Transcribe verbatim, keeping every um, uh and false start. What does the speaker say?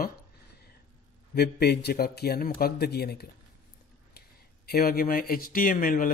Web page එකක් කියන්නේ මොකක්ද කියන එක. ඒ වගේම H T M L වල.